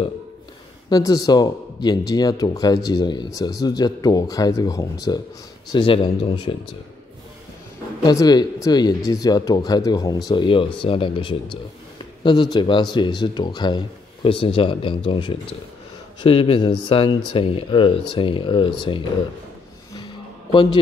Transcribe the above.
那这时候眼睛要躲开几种颜色？是不是要躲开这个红色？剩下两种选择。那这个眼睛是要躲开这个红色，也有剩下两个选择。那这嘴巴是也是躲开，会剩下两种选择，所以就变成3乘以2乘以2乘以2。关键。